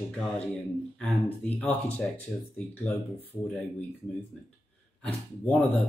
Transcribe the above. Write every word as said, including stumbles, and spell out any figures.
Guardian and the architect of the global four-day week movement. And one of the